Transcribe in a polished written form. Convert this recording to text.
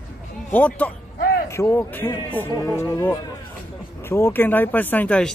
おっと、狂犬、すごい。狂犬ライパチさんに対し